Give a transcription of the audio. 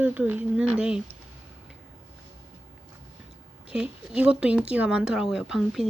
도 있는데 이렇게 이것도 인기가 많더라고요. 방핀.